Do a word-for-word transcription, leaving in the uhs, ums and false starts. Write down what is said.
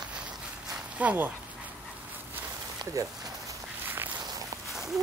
Come on, boy. Good girl.